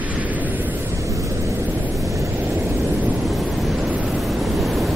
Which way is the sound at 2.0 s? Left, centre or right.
Right.